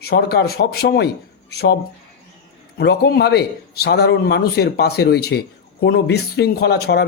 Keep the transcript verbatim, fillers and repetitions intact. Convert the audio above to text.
সরকার সবসময় সব রকমভাবে সাধারণ মানুষের পাশে রয়েছে। কোনো বিশৃঙ্খলা ছড়াবে।